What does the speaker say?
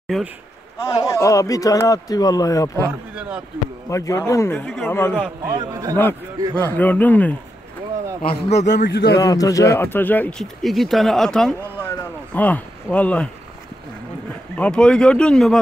Aa, bir tane attı vallahi Apo. Harbiden attı. Bak gördün mü? Ama bak gördün mü? Aslında demek ki de Ya atacak iki tane atan. Ha vallahi. Apo'yu gördün mü bak.